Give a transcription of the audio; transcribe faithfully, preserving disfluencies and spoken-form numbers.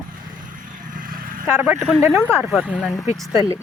కర్రబట్టుకుంటేనే పారిపోతుందండి పిచ్చి తల్లి.